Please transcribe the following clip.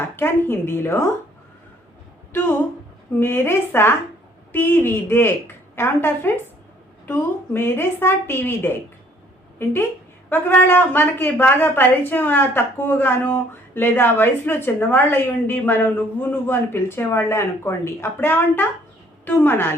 వాక్యాన్ని హిందీలో తూ మేరే సాత్ టీవీ దేఖ్. ఏమంటారు ఫ్రెండ్స్? తూ మేరే సాత్ టీవీ దేఖ్. ఏంటి? ఒకవేళ మనకి బాగా పరిచయం తక్కువగాను లేదా వయసులో చిన్నవాళ్ళు అయ్యుండి మనం నువ్వు నువ్వు అని పిలిచేవాళ్ళే అనుకోండి, అప్పుడేమంటాం? తుమ్ అనాలి.